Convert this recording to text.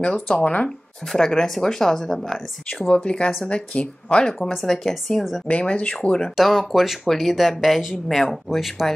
Meu tom, né? Fragrância gostosa da base. Acho que eu vou aplicar essa daqui. Olha como essa daqui é cinza, bem mais escura. Então a cor escolhida é bege mel. Vou espalhar.